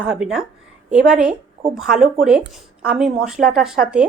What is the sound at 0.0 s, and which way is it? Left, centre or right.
Speech, centre.